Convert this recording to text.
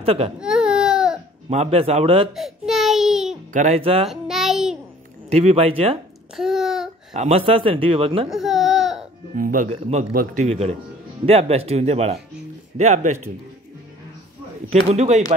का? मग अभ्यास आवडत नाही. करायचा? नाही. टीव्ही पाहिजे हा? मस्त असते ना टीव्ही बघ ना. बघ बघ बघ टीव्हीकडे. दे अभ्यास ठेवून दे बाळा, दे अभ्यास ठेवून. फेकून देऊ काही?